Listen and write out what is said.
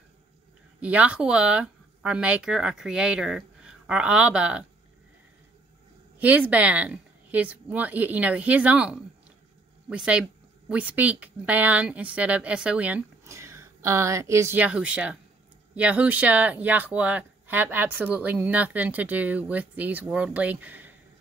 Yahuwah, our maker, our creator, our Abba, his ban, his one, you know, his own. We say, we speak ban instead of S-O-N, is Yahusha. Yahusha, Yahweh have absolutely nothing to do with these worldly